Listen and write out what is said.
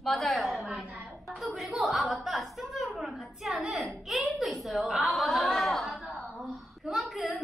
맞아요. 맞아요. 또 그리고 아 맞다, 시청자 여러분이랑 같이 하는 게임도 있어요. 아, 맞아요. 그만큼.